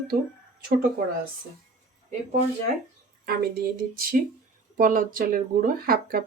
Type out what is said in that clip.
কিন্তু ছোট করা আছে। এ পর্যায়ে আমি দিয়ে দিচ্ছি পোলাও চালের গুঁড়ো হাফ কাপ।